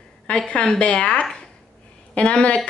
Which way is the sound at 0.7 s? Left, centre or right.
Left.